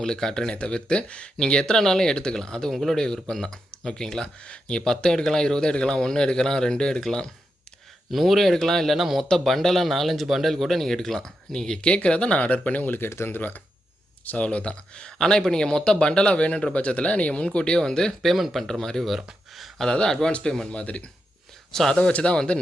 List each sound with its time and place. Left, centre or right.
0.0 s speech: centre
0.5 s speech: left
8.1 s speech: centre
9.0 s speech: centre
9.2 s speech: centre; by 13.0 s left
13.1 s speech: left
14.3 s speech: left
21.7 s speech: centre
21.9 s speech: left